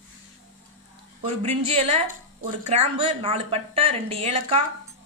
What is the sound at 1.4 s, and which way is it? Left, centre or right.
Speech, centre.